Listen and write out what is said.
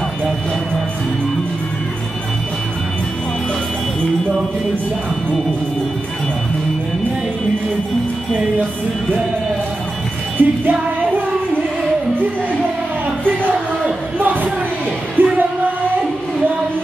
다가가지 울먹임을 참고 나는 내일 헤었을 때 귓가에 흐르는 그대의 뜨거운 목소리, 그런 나의.